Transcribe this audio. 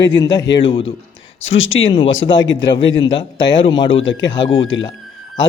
ದ್ರವ್ಯದಿಂದ ಹೇಳುವುದು. ಸೃಷ್ಟಿಯನ್ನು ಹೊಸದಾಗಿ ದ್ರವ್ಯದಿಂದ ತಯಾರು ಮಾಡುವುದಕ್ಕೆ ಆಗುವುದಿಲ್ಲ.